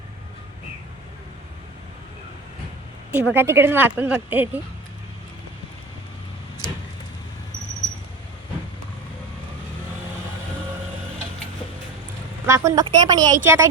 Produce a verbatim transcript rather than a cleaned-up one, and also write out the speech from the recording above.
ती बघा तिकडून वाकून बघते ती. वाकून बघते पण यायची आता.